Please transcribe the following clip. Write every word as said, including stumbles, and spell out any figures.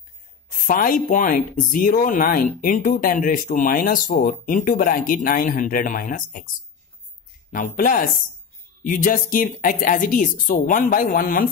five point zero nine into ten raised to minus four into bracket nine hundred minus x. Now plus, you just keep x as it is. So one by one one.